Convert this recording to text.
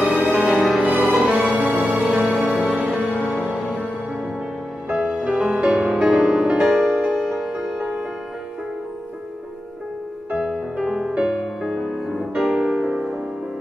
(no speech)